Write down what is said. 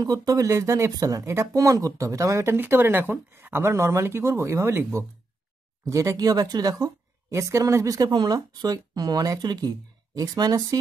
করতে হবে less than epsilon, এটা প্রমাণ করতে হবে। তবে আমি এটা লিখতে পারি না এখন, আমরা নর্মালি কী করবো, এভাবে লিখবো যেটা কী হবে অ্যাকচুয়ালি দেখো, a square minus b square formula। So মানে অ্যাকচুয়ালি কি, x minus C.